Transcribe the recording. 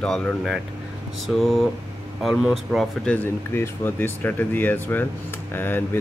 Net. So almost profit is increased for this strategy as well, and we'll